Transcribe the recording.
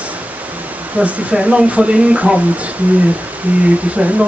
Dass die Veränderung von innen kommt, die Veränderung.